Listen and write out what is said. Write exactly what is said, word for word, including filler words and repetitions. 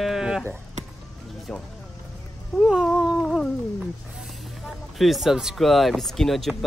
見て。いいじゃん。うわー。 Please subscribe, Skinner Japan.